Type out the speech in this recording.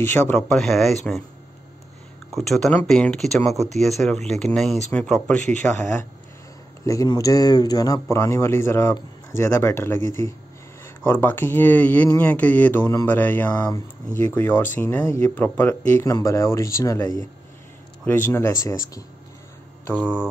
शीशा प्रॉपर है इसमें, कुछ होता ना पेंट की चमक होती है सिर्फ, लेकिन नहीं, इसमें प्रॉपर शीशा है। लेकिन मुझे जो है ना पुरानी वाली ज़रा ज़्यादा बेटर लगी थी। और बाकी ये नहीं है कि ये 2 नंबर है या ये कोई और सीन है, ये प्रॉपर 1 नंबर है, ओरिजिनल है, ये ओरिजिनल SAS की। तो।